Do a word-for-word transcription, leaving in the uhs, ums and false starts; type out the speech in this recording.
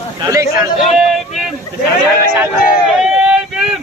Jai Bhim! Jai Bhim!